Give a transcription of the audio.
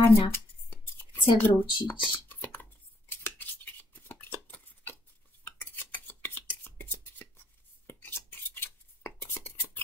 Chce wrócić.